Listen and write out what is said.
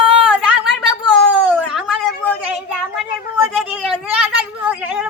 আমার বাবু, আমার বউ, আমার বউ।